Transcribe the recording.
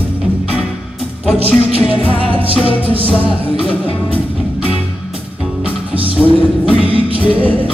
But you can't hide your desire. 'Cause when we kiss,